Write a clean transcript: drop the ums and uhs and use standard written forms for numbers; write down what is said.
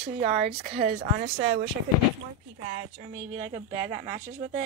2 yards because honestly I wish I could make more pee pads or maybe like a bed that matches with it.